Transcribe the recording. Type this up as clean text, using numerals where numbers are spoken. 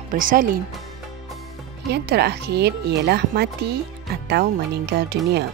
bersalin. Yang terakhir ialah mati atau meninggal dunia.